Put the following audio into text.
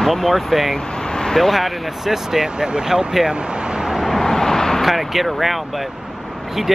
One more thing, Bill had an assistant that would help him kind of get around, but he did.